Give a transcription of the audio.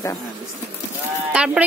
তারপরে।